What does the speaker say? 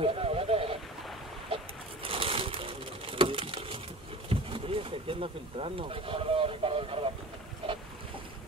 Sí, es que aquí anda filtrando.